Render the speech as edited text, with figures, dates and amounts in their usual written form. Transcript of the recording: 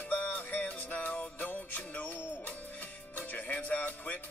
Our hands now, don't you know? Put your hands out quick.